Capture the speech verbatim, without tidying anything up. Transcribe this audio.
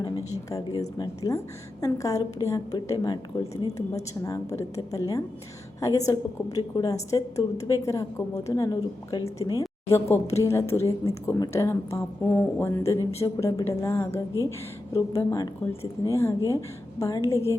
ಒಣಮೆಣ್ಸಿನ್ಕಾಯಿ use ಮಾಡ್ತಿಲ್ಲ. ನಾನು ಖಾರ ಪುಡಿ ಹಾಕಿಬಿಟ್ಟೆ ಮಾಡ್ಕೊಳ್ತೀನಿ, ತುಂಬ ಚೆನ್ನಾಗಿ ಬರುತ್ತೆ ಪಲ್ಯ. ಹಾಗೆ ಸ್ವಲ್ಪ ಕೊಬ್ಬರಿ ಕೂಡ ಅಷ್ಟೇ ತುರಿದು ಬೇಕಾದ್ರೆ ಹಾಕ್ಕೊಬೋದು, ನಾನು ರುಬ್ಕೊಳ್ತೀನಿ. ಈಗ ಕೊಬ್ಬರಿ ಎಲ್ಲ ತುರಿಯೋಕೆ ನಿಂತ್ಕೊಂಬಿಟ್ರೆ ನಮ್ಮ ಪಾಪು ಒಂದು ನಿಮಿಷ ಕೂಡ ಬಿಡಲ್ಲ, ಹಾಗಾಗಿ ರುಬ್ಬೆ ಮಾಡ್ಕೊಳ್ತಿದ್ದೀನಿ. ಹಾಗೆ ಬಾಣಲಿಗೆ.